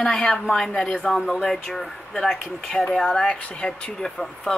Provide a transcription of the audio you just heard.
And I have mine that is on the ledger that I can cut out. I actually had two different